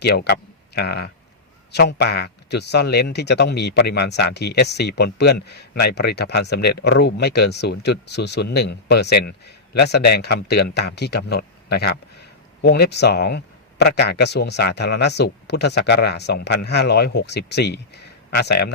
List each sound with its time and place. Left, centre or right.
0.0 s speech: left